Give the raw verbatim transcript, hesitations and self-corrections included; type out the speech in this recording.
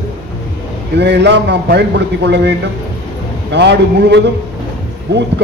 இதனையெல்லாம் நாம் பயன்படுத்திக் கொள்ள வேண்டும். நாடு முழுவதும் பூத்.